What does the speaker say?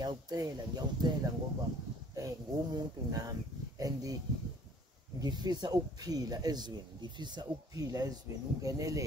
Ngiyawucela, ngiyawucela ngoba ngumuntu nami and ngifisa ukuphila ezweni, ngifisa ukuphila ezweni, ungenelele.